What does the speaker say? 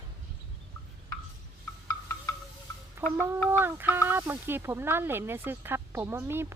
ผมบ่ง่วงครับ เมื่อกี้ผมนอนเล่นซื่อๆครับ ผมบ่มี